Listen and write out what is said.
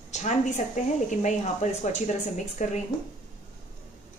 छान भी सकते हैं, लेकिन मैं यहाँ पर इसको अच्छी तरह से मिक्स कर रही हूँ।